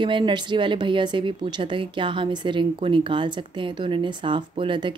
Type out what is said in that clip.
मैंने नर्सरी वाले भैया से भी पूछा था कि क्या हम इसे रिंग को निकाल सकते हैं, तो उन्होंने साफ बोला था कि।